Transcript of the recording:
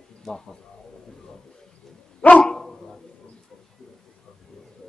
No.